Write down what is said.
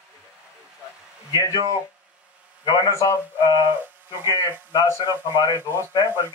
ये जो गवर्नर साहब, चूँकि ना सिर्फ हमारे दोस्त हैं बल्कि।